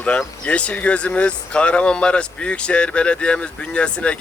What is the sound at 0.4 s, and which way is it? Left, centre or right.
Speech, centre.